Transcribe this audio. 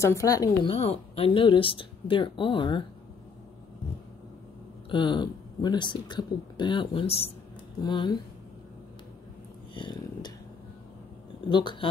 As I'm flattening them out, I noticed there are, when I see a couple bad ones, one, and look how